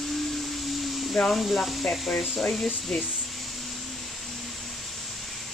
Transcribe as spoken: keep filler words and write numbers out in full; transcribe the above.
Ground black pepper. So I use this.